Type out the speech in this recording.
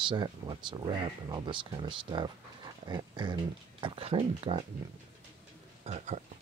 Set and what's a wrap and all this kind of stuff. And I've kind of gotten